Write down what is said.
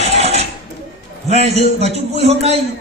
Về dự và chung vui hôm nay.